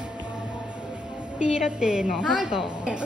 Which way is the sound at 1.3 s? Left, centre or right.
Centre.